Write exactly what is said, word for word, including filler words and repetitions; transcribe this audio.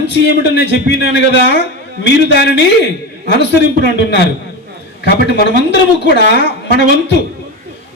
మంచి ఏమిటో నేను చెప్పినాను కదా, మీరు దానిని అనుసరింపుడు అంటున్నారు. కాబట్టి మనమందరము కూడా మన వంతు.